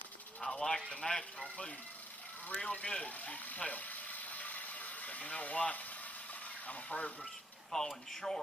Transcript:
I like the natural food real good, as you can tell. But you know what? I'm afraid we're falling short.